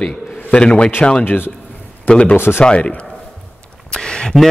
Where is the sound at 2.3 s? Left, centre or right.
Left.